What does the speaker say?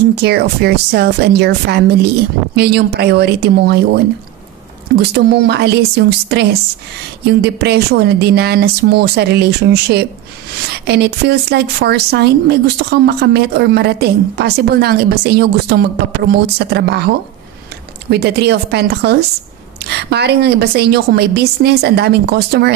Care of yourself and your family. Yun yung priority mo ngayon. Gusto mong maalis yung stress, yung depression na dinanas mo sa relationship. And it feels like fire sign, may gusto kang makamit or marating. Possible na ang iba sa inyo gustong magpa-promote sa trabaho. With the Three of Pentacles. Maaring ang iba sa inyo kung may business, ang daming customer,